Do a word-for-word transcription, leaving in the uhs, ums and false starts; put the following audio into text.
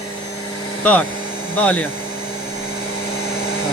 Так, далі.